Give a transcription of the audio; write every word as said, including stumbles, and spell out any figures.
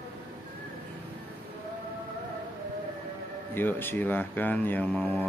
Yuk silahkan yang mau.